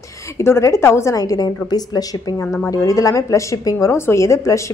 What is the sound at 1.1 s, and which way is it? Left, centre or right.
A woman's voice, left.